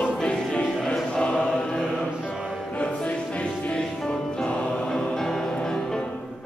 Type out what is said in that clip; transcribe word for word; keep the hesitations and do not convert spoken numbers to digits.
Wichtig erscheinen, plötzlich wichtig und klein.